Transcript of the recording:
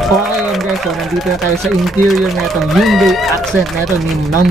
Okay yan guys, so nandito na tayo sa interior na itong Hyundai Accent na ito ni Ma'am.